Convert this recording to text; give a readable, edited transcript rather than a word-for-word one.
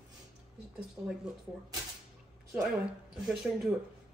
That's what the like button's for. So anyway, let's get straight into it.